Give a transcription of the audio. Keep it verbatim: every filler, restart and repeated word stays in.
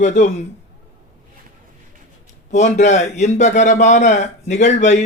போன்ற இன்பகரமான நிகழ்வை.